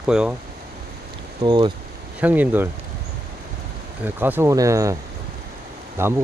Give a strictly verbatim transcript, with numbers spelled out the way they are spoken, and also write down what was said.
고요. 또 형님들, 예, 가수원에 나무가.